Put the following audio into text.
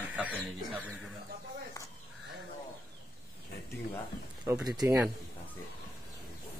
Mantap ini bisa kunjungan. Breeding, Pak. Oh, breedingan. Tasik.